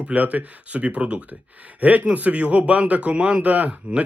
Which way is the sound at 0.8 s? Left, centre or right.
Right.